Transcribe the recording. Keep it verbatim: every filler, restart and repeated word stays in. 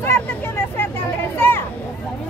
Suerte tiene suerte, aunque sea.